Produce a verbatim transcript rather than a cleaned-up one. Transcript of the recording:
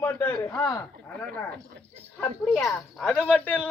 மாட்டாரு. அப்படியா? அது மட்டும் இல்ல.